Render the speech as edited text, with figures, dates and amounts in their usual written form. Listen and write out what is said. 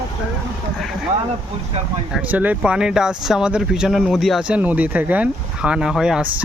Actually পানিটা আসছে, আমাদের পিছনে নদী আছে, নদী থেকে হানা হয়ে আসছে।